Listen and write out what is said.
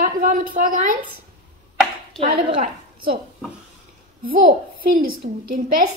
Starten wir mit Frage 1. Gerne. Alle bereit. So. Wo findest du den besten